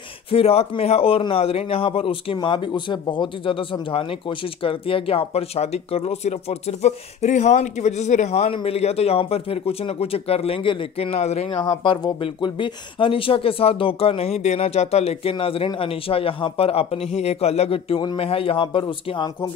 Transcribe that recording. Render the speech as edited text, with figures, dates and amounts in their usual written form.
फिराक में है। और नाज़रीन यहाँ पर उसकी माँ भी उसे बहुत ही ज़्यादा समझाने की कोशिश करती है कि यहाँ पर शादी कर लो, सिर्फ और सिर्फ रिहान की वजह से, रिहान मिल गया तो यहाँ पर फिर कुछ न कुछ कर लेंगे। लेकिन नाज़रीन यहाँ पर वो बिल्कुल भी अनीशा के साथ धोखा नहीं देना चाहता। लेकिन नाज़रीन अनीशा यहाँ पर अपनी ही एक अलग ट्यून में है। यहाँ पर उसकी आंखों के